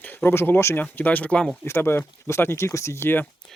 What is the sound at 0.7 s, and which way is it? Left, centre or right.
Speech, left.